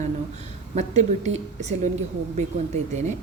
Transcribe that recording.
ನಾನು ಮತ್ತೆ ಬ್ಯೂಟಿ ಸೆಲೂನ್ಗೆ ಹೋಗಬೇಕು ಅಂತ ಇದ್ದೇನೆ.